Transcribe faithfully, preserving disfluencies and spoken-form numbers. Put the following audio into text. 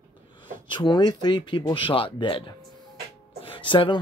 twenty-three people shot dead. seven.